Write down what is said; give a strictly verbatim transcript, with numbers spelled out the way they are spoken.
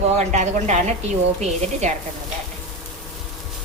പോകണ്ട, അതുകൊണ്ടാണ് തീ ഓഫ് ചെയ്തിട്ട് ചേർക്കുന്നത്.